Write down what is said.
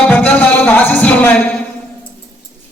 పెద్దల తాలూకా ఆశీస్సులు ఉన్నాయి.